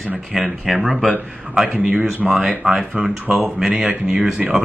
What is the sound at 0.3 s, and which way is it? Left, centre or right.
Speech, centre.